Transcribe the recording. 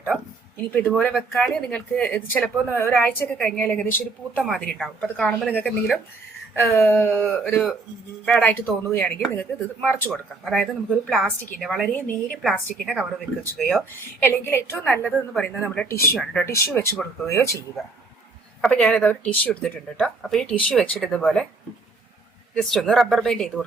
കേട്ടോ. ഇനിയിപ്പോൾ ഇതുപോലെ വെക്കാൻ നിങ്ങൾക്ക് ഇത് ചിലപ്പോൾ ഒരാഴ്ചയൊക്കെ കഴിഞ്ഞാൽ ഏകദേശം ഒരു പൂത്ത മാതിരി ഉണ്ടാവും. അപ്പോൾ അത് കാണുമ്പോൾ നിങ്ങൾക്ക് എന്തെങ്കിലും ഒരു ബാഡായിട്ട് തോന്നുകയാണെങ്കിൽ നിങ്ങൾക്ക് ഇത് മറിച്ച് കൊടുക്കാം. അതായത് നമുക്കൊരു പ്ലാസ്റ്റിക്കിന്റെ, വളരെ നേരിയ പ്ലാസ്റ്റിക്കിന്റെ കവർ വെക്കുകയോ അല്ലെങ്കിൽ ഏറ്റവും നല്ലതെന്ന് പറയുന്നത് നമ്മുടെ ടിഷ്യൂ ആണ് കേട്ടോ. ടിഷ്യൂ വെച്ച് കൊടുക്കുകയോ ചെയ്യുക. അപ്പോൾ ഞാനിത് ഒരു ടിഷ്യൂ എടുത്തിട്ടുണ്ട് കേട്ടോ. അപ്പോൾ ഈ ടിഷ്യൂ വെച്ചിട്ട് ഇതുപോലെ ജസ്റ്റ് ഒന്ന് റബ്ബർ ബാൻഡ് ചെയ്ത് കൊടുക്കുക.